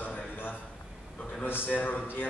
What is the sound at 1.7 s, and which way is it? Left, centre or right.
Speech, left.